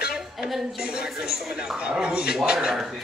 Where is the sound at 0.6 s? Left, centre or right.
Centre.